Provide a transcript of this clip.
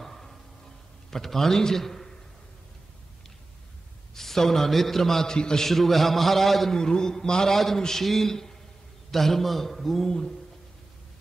પટકાણી છે. સૌના નેત્રમાંથી અશ્રુ વહ્યા. મહારાજનું રૂપ, મહારાજનું શીલ, ધર્મ, ગુણ.